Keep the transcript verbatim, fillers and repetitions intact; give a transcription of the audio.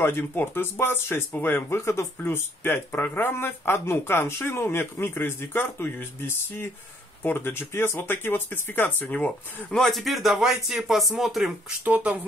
Один порт S-Bus, шесть P W M выходов, плюс пять программных, одну CAN-шину, microSD карту, U S B-C, порт для G P S. Вот такие вот спецификации у него. Ну а теперь давайте посмотрим, что там.